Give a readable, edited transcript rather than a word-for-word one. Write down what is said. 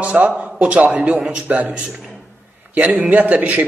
Varsa, o cahillik onun üçün bəli üzürdür. Yəni ümumiyyətlə bir şey.